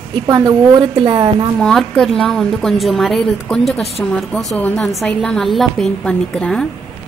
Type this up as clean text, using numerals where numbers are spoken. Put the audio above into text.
இப்போ அந்த ஓரத்தில் நான் மார்க்கர்லாம் வந்து கொஞ்சம் மறையிறது கொஞ்சம் கஷ்டமாக இருக்கும். ஸோ வந்து அந்த சைட்லாம் நல்லா பெயிண்ட் பண்ணிக்கிறேன்.